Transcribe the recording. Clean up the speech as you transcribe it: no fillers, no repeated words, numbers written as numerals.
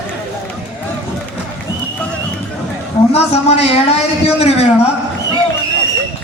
ഒന്നാം സമ്മാനം 7001 രൂപയാണ്.